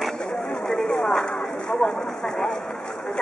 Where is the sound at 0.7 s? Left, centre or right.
Centre.